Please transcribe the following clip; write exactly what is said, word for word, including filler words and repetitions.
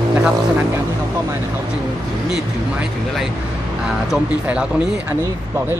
นะครับเพราะฉะนั้นการที่เขาเข้ามาเนี่ยเขาจึงถือมีดถือไม้ถืออะไร โจมตีใส่เราตรงนี้อันนี้บอกได้